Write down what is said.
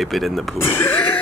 It in the pool.